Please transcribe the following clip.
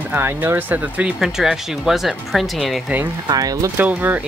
I noticed that the 3D printer actually wasn't printing anything. I looked over